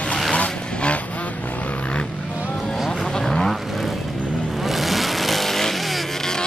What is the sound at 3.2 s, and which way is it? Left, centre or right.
Vehicle, centre.